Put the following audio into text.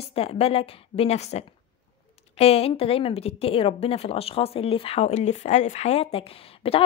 مستقبلك بنفسك. انت دايما بتتقي ربنا في الأشخاص اللي في حياتك. بتعرف.